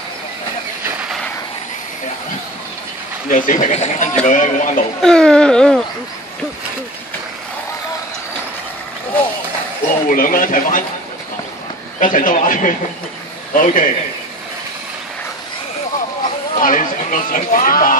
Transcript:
咁有小平一齊跟住佢喺個彎路。哦，兩個一齊玩，一齊執玩。OK。哇！你兩個想點啊？